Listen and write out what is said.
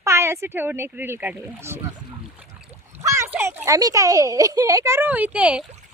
पाय असे ठेवून एक रील काढूया. आम्ही काय हे करू इथे.